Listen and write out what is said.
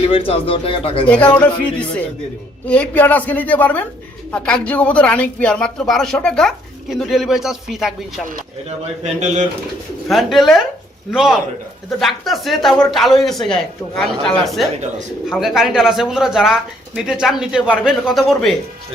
Delivery charge দেওয়ার টাকা টাকা এই কারণে ফ্রি দিছে। দিয়ে দিব। তো এই পেয়ার আজকে নিতে পারবেন। আর কাগজি কবুতর রানিং পেয়ার মাত্র 1200 টাকা, কিন্তু delivery charge free থাকবে ইনশাল্লাহ। এটা ভাই ফ্যান্টেলের। ফ্যান্টেলের নর। এটা। তো ডাক্তার সে, তারপরে টাল হয়ে গেছে গায়ে, একটু কানি টাল আছে, কানি টাল আছে। হালকা কানি টাল আছে। বন্ধুরা যারা নিতে চান নিতে পারবেন। কত পড়বে?